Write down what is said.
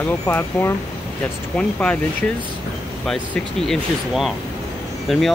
Platform that's 25 inches by 60 inches long. Then we